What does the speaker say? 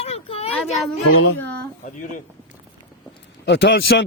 Abi yağmur Kovala. Hadi yürü. Tavşan.